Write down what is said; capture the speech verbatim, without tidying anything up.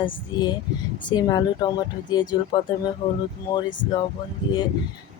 দিয়ে সিম, আলু, টমেটো দিয়ে ঝোল। প্রথমে হলুদ, মরিচ, লবণ দিয়ে।